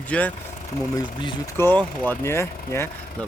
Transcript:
Idzie. Tu mamy już bliziutko, ładnie, nie? Dobra.